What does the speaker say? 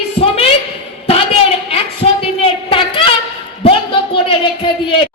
শ্রমিক তাদের 100 দিনের টাকা বন্ধ করে রেখে দিয়ে।